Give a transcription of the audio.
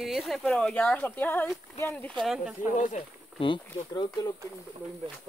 Y dicen, pero ya las tortillas es bien diferentes. Pues sí, José. Yo creo que lo inventó.